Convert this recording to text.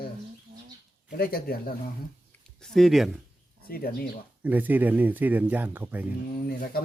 มันได้จักเดือนแล้วเนาะ 4 เดือน 4 เดือนนี่บ่ ได้4 เดือนนี่4 เดือนย่างเข้าไปนี่ นี่แหละกำ